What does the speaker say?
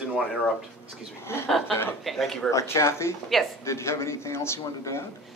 Didn't want to interrupt. Excuse me. Okay. Thank you very much. Kathy? Yes. Did you have anything else you wanted to add?